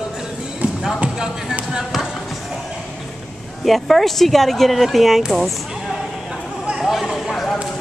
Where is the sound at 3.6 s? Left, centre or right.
Centre.